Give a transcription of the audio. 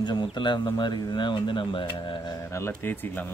கொஞ்சம் முத்தலாக இருந்த மாதிரி இருக்குதுன்னா வந்து நம்ம நல்லா தேய்ச்சிக்கலாம்.